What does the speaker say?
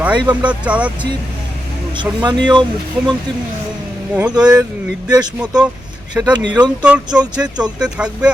Drive আমরা চালাচ্ছি সম্মানীয় মুখ্যমন্ত্রী মহোদয়ের নির্দেশ মতো, সেটা নিরন্তর চলছে, চলতে থাকবে।